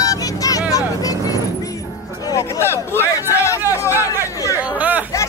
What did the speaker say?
Get that fucking bitches. Get that Hey, tell us stop right quick.